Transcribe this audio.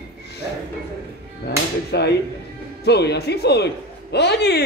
Não, tem que sair. Foi, assim foi. Oi!